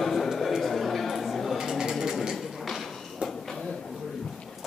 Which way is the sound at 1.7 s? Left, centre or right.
Centre.